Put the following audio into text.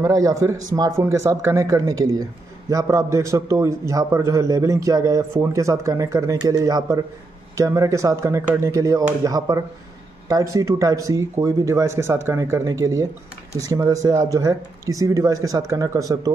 या फिर स्मार्टफोन के साथ कनेक्ट करने के लिए। यहाँ पर आप देख सकते हो, यहाँ पर जो है लेबलिंग किया गया है फ़ोन के साथ कनेक्ट करने के लिए, यहाँ पर कैमरा के साथ कनेक्ट करने के लिए और यहाँ पर type C to type C कोई भी डिवाइस के साथ कनेक्ट करने के लिए। इसकी मदद से आप जो है किसी भी डिवाइस के साथ कनेक्ट कर सकते हो।